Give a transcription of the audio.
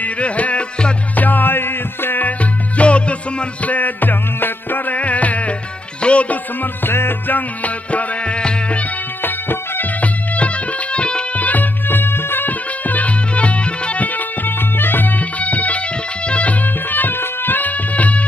है सच्चाई से, जो दुश्मन से जंग करे, जो दुश्मन से जंग करे।